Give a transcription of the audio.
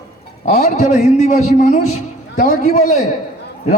আর যারা হিন্দিভাষী মানুষ তারা কি বলে?